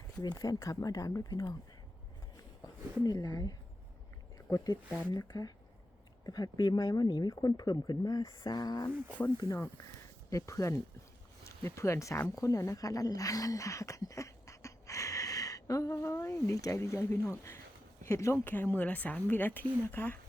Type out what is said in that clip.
ที่เป็นแฟนคลับมาดามด้วยพี่น้อง ขอบคุณหลายๆที่กดติดตามนะคะ แต่ผัดปีใหม่มาหนีมีคนเพิ่มขึ้นมาสามคนพี่น้อง ได้เพื่อนสามคนแล้วนะคะลั่นลาลั่นลากันนะ โอ้ยดีใจดีใจพี่น้อง เห็ดลงแค่มือละ3 วินาทีนะคะ